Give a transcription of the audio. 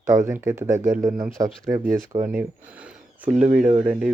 1000కి అయితే దగ్గరలో ఉన్నాం. సబ్స్క్రైబ్ చేసుకొని ఫుల్ వీడియో చూడండి.